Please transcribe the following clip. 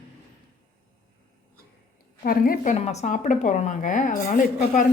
பாருங்கள், இப்போ நம்ம சாப்பிட போகிறோம் நாங்கள். அதனால் இப்போ பாருங்கள்.